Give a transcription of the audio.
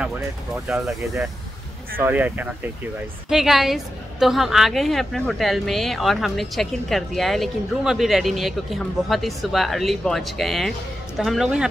बोले बहुत ज़्यादा लगेज है, sorry I cannot take you guys. Hey guys, तो हम आ गए हैं अपने होटल में और हमने चेक इन कर दिया है, लेकिन रूम अभी रेडी नहीं है क्योंकि हम बहुत ही सुबह अर्ली पहुंच गए हैं। तो हम लोग यहाँ।